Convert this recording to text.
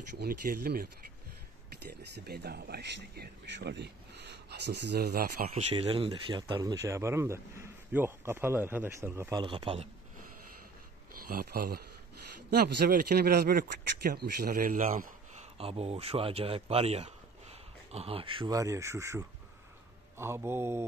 12.50 mi yapar? Bir tanesi bedava işte gelmiş oraya. Aslında sizlere daha farklı şeylerin de fiyatlarını şey yaparım da. Yok, kapalı arkadaşlar, kapalı kapalı. Kapalı. Ne bu seferkini biraz böyle küçük yapmışlar Allah'ım. Abo şu acayip var ya. Aha şu var ya şu. Abo.